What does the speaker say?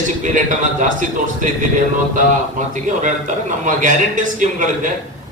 Rate ಅನ್ನ ಜಾಸ್ತಿ ತೋರಿಸ್ತಾ ಇದ್ದೀರಿ ಅನ್ನುವಂತ ಮಾತಿಗೆ ಅವ್ರು ಹೇಳ್ತಾರೆ, ನಮ್ಮ ಗ್ಯಾರಂಟಿ ಸ್ಕೀಮ್ಗಳಿದೆ.